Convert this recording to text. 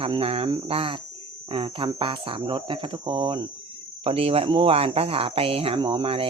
ทำน้ำราด ทำปลาสามรสนะคะทุกคน พอดีว่าเมื่อวานป้าถาไปหาหมอมาแล้ว